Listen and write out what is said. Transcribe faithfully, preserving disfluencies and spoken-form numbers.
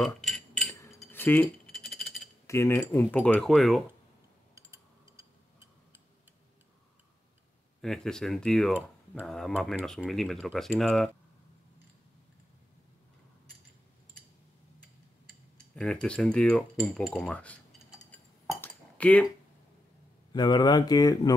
Sí, tiene un poco de juego. En este sentido, nada más o menos un milímetro, casi nada. En este sentido, un poco más. Que la verdad que no.